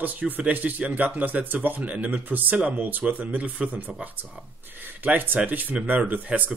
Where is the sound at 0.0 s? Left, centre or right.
Right.